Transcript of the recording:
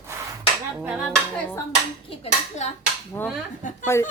แบบว่าบ่เคยซ่อมเบิ่งคลิปกันจักเทื่อ เนาะค่อย